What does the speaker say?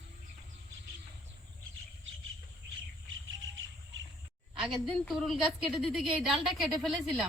আগের দিন তুরুল গাছ কেটে দিতে গিয়ে এই ডালটা কেটে ফেলেছিলাম।